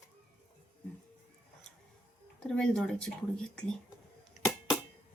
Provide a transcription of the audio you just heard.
तर वेलदोड्याची पूड घेतली.